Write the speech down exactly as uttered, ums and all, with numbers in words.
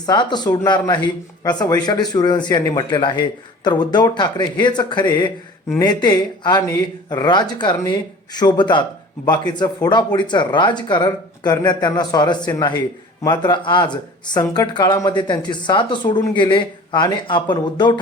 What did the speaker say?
साथ सोडणार नाही, असं वैशाली सूर्यवंशी यांनी म्हटलेलं आहे. तर उद्धव ठाकरे हेच खरे नेते आणि राजकारणी शोभतात, बाकीचं फोडाफोडीचं राजकारण करण्यात त्यांना स्वारस्य नाही. मात्र आज संकट काळामध्ये त्यांची साथ सोडून गेले आणि आपण उद्धव.